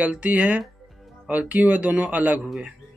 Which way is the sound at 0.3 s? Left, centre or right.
Right.